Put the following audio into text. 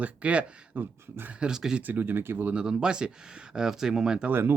Легке. Ну, розкажіть це людям, які були на Донбасі в цей момент, але ну.